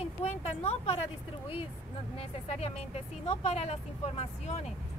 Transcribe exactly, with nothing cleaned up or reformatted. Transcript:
En cuenta no para distribuir necesariamente, sino para las informaciones.